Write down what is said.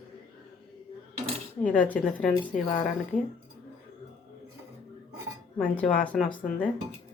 ఇది వచ్చింది ఫ్రెండ్స్ ఈ వారానికి. మంచి వాసన వస్తుంది.